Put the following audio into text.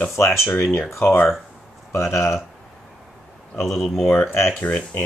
A flasher in your car, but a little more accurate.